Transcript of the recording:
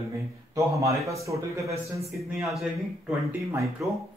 में। तो हमारे पास टोटल कैपेसिटेंस कितनी आ जाएगी, 20 माइक्रो।